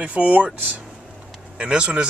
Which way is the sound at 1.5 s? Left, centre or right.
Right.